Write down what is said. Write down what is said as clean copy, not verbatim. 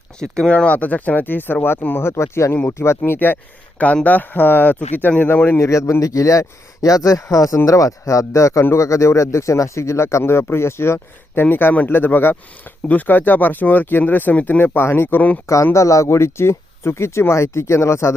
शेतकरी मित्रांनो, आताच्या क्षणाची ही सर्वात महत्त्वाची आणि मोठी बातमी इथे आहे. कांदा चुकीच्या निर्णयामुळे निर्यात बंदी केली आहे. याच संदर्भात खंडूकाका देवरे, अध्यक्ष, नाशिक जिल्हा कांदा व्यापारी असोसिएशन, त्यांनी काय म्हटलं तर बघा, दुष्काळाच्या पार्श्वभूमीवर केंद्रीय समितीने पाहणी करून कांदा लागवडीची चुकीची माहिती केंद्राला सादर.